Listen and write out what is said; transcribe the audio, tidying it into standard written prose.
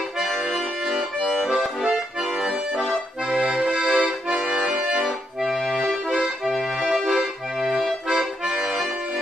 (no speech)